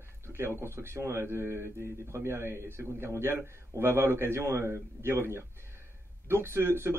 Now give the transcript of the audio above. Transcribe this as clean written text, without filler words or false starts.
Toutes les reconstructions des Première et Seconde Guerre mondiale. On va avoir l'occasion d'y revenir. Donc ce